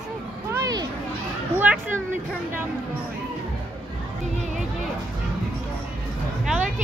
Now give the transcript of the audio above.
So quiet. Who accidentally turned down the volume? Now they're